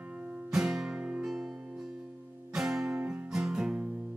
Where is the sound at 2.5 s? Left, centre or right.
Centre.